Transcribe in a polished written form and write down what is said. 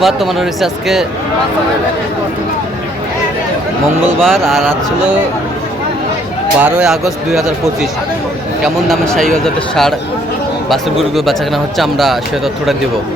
তোমার রয়েছে আজকে মঙ্গলবার, আর আজ ছিল 12ই আগস্ট 2025। কেমন দামে শাহিওয়াল জাতের ষাঁড় বাছুর গরুগুলো বেচা কেনা হচ্ছে আমরা সে তথ্যটা দিব।